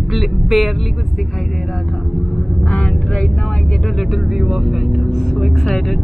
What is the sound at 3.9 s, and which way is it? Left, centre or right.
Speech, centre.